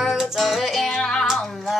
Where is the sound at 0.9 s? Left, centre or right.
Centre.